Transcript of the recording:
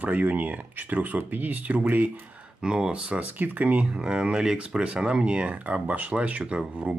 В районе 450 рублей. Но со скидками на Алиэкспресс она мне обошлась что-то в